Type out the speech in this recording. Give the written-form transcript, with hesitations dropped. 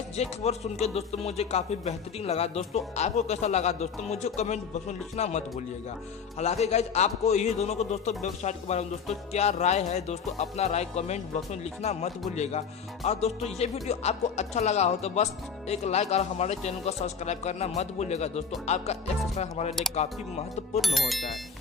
ये खबर सुन के दोस्तों मुझे काफ़ी बेहतरीन लगा। दोस्तों आपको कैसा लगा दोस्तों मुझे कमेंट बॉक्स में लिखना मत भूलिएगा। हालांकि गाइज आपको ये दोनों को दोस्तों वेबसाइट के बारे में दोस्तों क्या राय है दोस्तों, अपना राय कमेंट बॉक्स में लिखना मत भूलिएगा। और दोस्तों ये वीडियो आपको अच्छा लगा हो तो बस एक लाइक और हमारे चैनल को सब्सक्राइब करना मत भूलिएगा। दोस्तों आपका एक सब्सक्राइब हमारे लिए काफ़ी महत्वपूर्ण होता है।